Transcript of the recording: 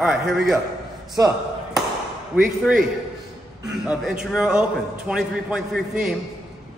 All right, here we go. So, week 3 of Intramural Open, 23.3 theme.